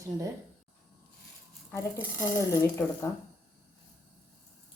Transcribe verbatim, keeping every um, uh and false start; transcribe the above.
ഉണ്ട്. അര ടീസ്പൂൺ ഉലുവ ഇട്ട് കൊടുക്കാം.